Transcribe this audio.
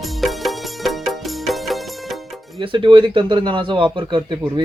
यासाठी वैदिक तंत्रज्ञानाचा वापर करतेपूर्वी.